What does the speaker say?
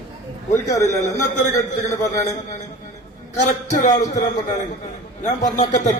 ഓൽക്കറിയില്ലല്ലോ. എന്നാ എത്ര കെട്ടിക്കണ് പറഞ്ഞാണ്? കറക്റ്റ് ഒരാൾ ഉത്തരം പറഞ്ഞാണ്. ഞാൻ പറഞ്ഞൊക്കെ.